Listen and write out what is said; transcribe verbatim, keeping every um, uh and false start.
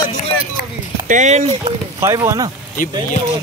Ten five हुआ ना। ये भैया।